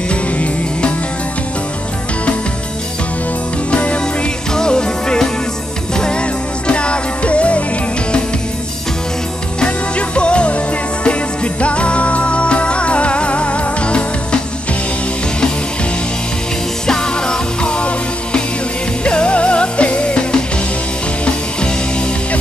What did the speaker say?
Memory of your face and plans now replaced, and your voice, this is goodbye. Inside I'm always feeling nothing.